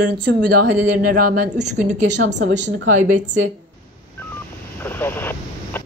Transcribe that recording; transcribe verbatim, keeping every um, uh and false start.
Tüm müdahalelerine rağmen üç günlük yaşam savaşını kaybetti.